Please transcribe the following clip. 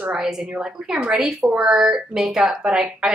And you're like, okay, I'm ready for makeup, but I